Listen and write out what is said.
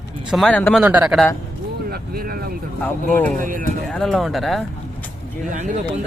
సుమారు ఎంతమంది ఉంటారు అక్కడ? వేలలో ఉంటారు. అబ్బో, వేలల్లో ఉంటారా? అందులో కొందరు.